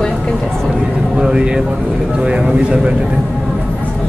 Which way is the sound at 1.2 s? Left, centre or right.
Centre.